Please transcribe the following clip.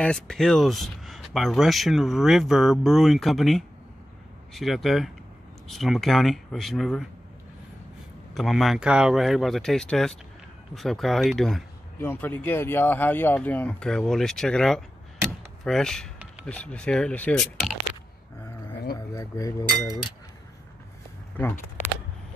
Ass Pils by Russian River Brewing Company. See that there? Sonoma County, Russian River. Got my man Kyle right here about the taste test. What's up, Kyle? How you doing? Doing pretty good, y'all. How y'all doing? Okay, well, let's check it out. Fresh. Let's hear it. Let's hear it. All right, not that great, but whatever. Come on.